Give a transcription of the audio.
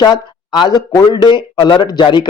आज cold day alert जारी.